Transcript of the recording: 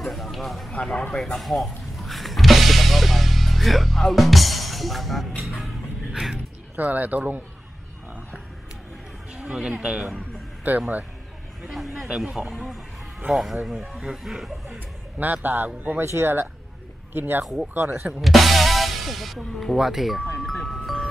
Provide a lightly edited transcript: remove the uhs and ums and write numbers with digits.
เดี๋ยวเราก็พาน้องไปรับห้อง แล้วก็ไป เอา สปาร์ตัน ช่วยอะไรโต๊ะลุง ช่วยกันเติม เติมอะไร เติมของ ของอะไรมึง หน้าตากูก็ไม่เชื่อละ กินยาคุก็หน่อย กูว่าเทอะ